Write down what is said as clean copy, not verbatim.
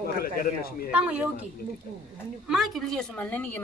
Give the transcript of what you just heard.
Tango yoki. Ma ki lu Yesu man nani.